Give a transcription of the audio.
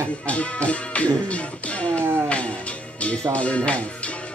And it's all in-house.